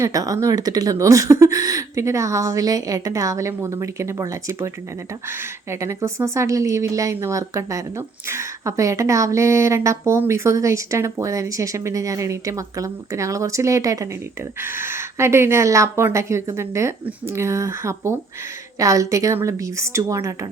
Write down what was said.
കേട്ടോ, ഒന്നും എടുത്തിട്ടില്ലെന്ന് തോന്നുന്നു. പിന്നെ രാവിലെ ഏട്ടൻ രാവിലെ 3 മണിക്ക് തന്നെ പൊള്ളാച്ചി പോയിട്ടുണ്ടായിരുന്നു കേട്ടോ. ഏട്ടന് ക്രിസ്മസ് ആയിട്ടുള്ള ലീവില്ല, ഇന്ന് വർക്കുണ്ടായിരുന്നു. അപ്പോൾ ഏട്ടൻ രാവിലെ രണ്ടപ്പവും ബീഫൊക്കെ കഴിച്ചിട്ടാണ് പോയത്. അതിന് ശേഷം പിന്നെ ഞാൻ എണീറ്റ് മക്കളും ഞങ്ങൾ കുറച്ച് ലേറ്റായിട്ടാണ് എണീറ്റത്. എന്നിട്ട് പിന്നെ എല്ലാ അപ്പം ഉണ്ടാക്കി വെക്കുന്നുണ്ട്. അപ്പവും രാവിലത്തേക്ക് നമ്മൾ ബീഫ് സ്റ്റൂ ആണ് കേട്ടോ.